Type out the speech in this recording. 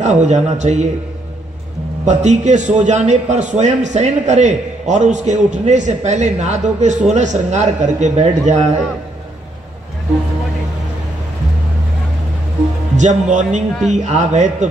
हो जाना चाहिए। पति के सो जाने पर स्वयं शयन करे और उसके उठने से पहले नहा धो के 16 श्रृंगार करके बैठ जाए। जब मॉर्निंग टी आवे तो।